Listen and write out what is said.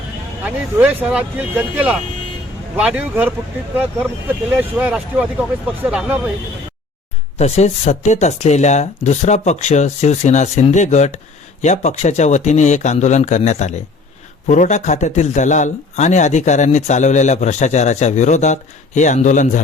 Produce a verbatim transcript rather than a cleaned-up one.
आणि धुळे शहरातील जनतेला वाढीव घरपट्टीतनं करमुक्त केल्याशिवाय राष्ट्रवादी काँग्रेस पक्ष राहणार नाही. तसेच सत्तेत असलेल्या दुसरा पक्ष शिवसेना शिंदे गट या पक्षाच्या वतीने एक आंदोलन करण्यात आले. पुरवठा खात्यातील दलाल आणि अधिकाऱ्यांनी चालवलेल्या भ्रष्टाचाराच्या विरोधात हे आंदोलन झाले.